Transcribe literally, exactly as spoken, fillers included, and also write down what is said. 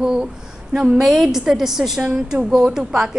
Who you know, made the decision to go to Pakistan.